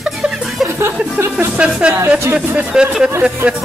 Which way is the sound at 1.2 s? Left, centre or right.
Right.